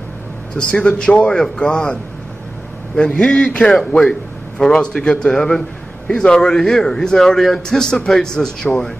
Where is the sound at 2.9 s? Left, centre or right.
Centre.